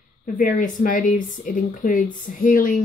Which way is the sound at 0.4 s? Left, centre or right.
Left.